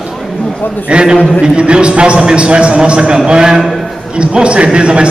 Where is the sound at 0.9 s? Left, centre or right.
Right.